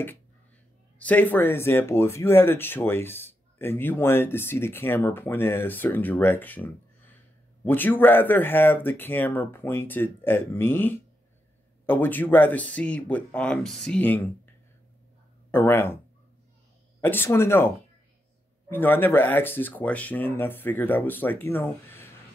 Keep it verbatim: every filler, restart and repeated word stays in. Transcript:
Say, for example, if you had a choice and you wanted to see the camera pointed at a certain direction, would you rather have the camera pointed at me, or would you rather see what I'm seeing around? I just want to know. You know, I never asked this question. I figured I was like, you know,